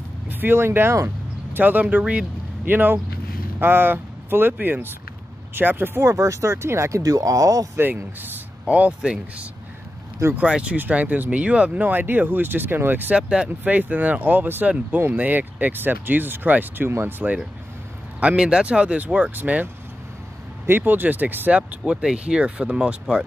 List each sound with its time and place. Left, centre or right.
0.3 s vehicle: right
1.6 s speech: right
6.0 s speech: right
7.0 s speech: right
7.7 s speech: right
13.1 s speech: centre
13.5 s speech: right
18.2 s speech: centre